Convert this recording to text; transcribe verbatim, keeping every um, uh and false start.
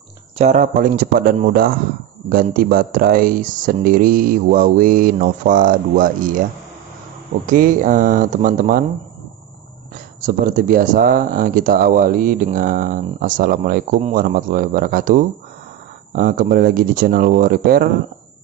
Cara paling cepat dan mudah ganti baterai sendiri Huawei Nova dua i ya. Oke, teman-teman, seperti biasa kita awali dengan assalamualaikum warahmatullahi wabarakatuh. Kembali lagi di channel War Repair.